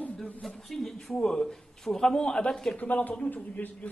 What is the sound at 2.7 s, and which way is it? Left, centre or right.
A man's voice, left.